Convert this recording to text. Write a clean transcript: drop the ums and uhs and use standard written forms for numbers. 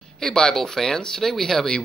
Hey Bible fans, today we have a